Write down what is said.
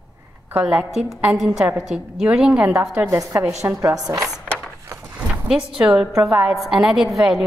collected and interpreted during and after the excavation process. This tool provides an added value.